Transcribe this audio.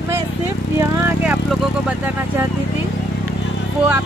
मैं सिर्फ यहाँ आके आप लोगों को बताना चाहती थी, वो आप।